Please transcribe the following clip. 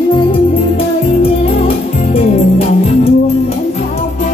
Anh đừng tới nhé, để lòng buồn em sao.